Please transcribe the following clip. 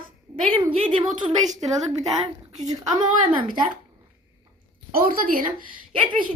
Benim yediğim 35 liralık bir tane küçük ama o hemen biter. Orta diyelim. 70.